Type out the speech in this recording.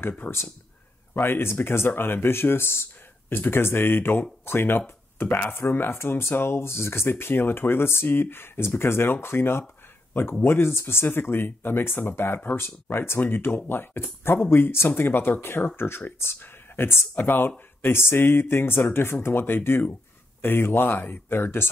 Good person, right? Is it because they're unambitious? Is it because they don't clean up the bathroom after themselves? Is it because they pee on the toilet seat? Is it because they don't clean up? Like, what is it specifically that makes them a bad person, right? Someone you don't like. It's probably something about their character traits. It's about they say things that are different than what they do. They lie. They're dishonest.